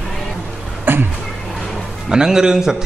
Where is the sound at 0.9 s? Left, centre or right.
Right.